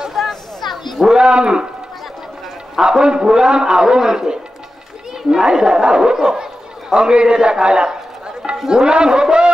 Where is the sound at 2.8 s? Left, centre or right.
Centre.